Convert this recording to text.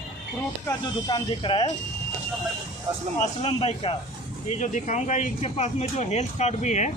Fruit का जो दुकान दिख रहा है असलम भाई का, ये जो दिखाऊंगा, इनके पास में जो हेल्थ कार्ड भी है।